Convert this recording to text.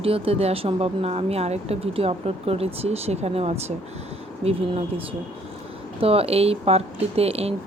ভিডিওতে দেওয়া সম্ভব না, আমি আরেকটা ভিডিও আপলোড করেছি, সেখানেও আছে বিভিন্ন কিছু। তো এই পার্কটিতে।